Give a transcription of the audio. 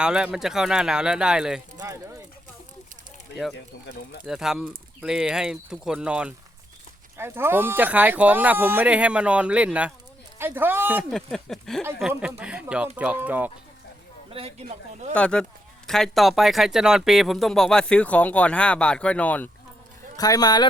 าวแล้วมันจะเข้าหน้าหนาวแล้วได้เลย ได้เลย เดี๋ยว เสียงถุงขนมแล้ว จะทำเปลให้ทุกคนนอน ไอ้โทน ผมจะขายของนะ ผมไม่ได้ให้มานอนเล่นนะ ไอ้โทนไอ้โทนโทนโทน หยอกหยอกหยอก ไม่ได้ให้กินหรอกโทนเอ้ย ต่อใครต่อไปใครจะนอนเปลผมต้องบอกว่าซื้อของก่อน5 บาทค่อยนอน ใครมาแล้ว